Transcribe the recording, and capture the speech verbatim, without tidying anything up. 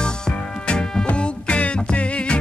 Who can take